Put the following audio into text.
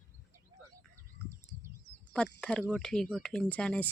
પથ્થર ગોઠવી ગોઠવીને જાણે.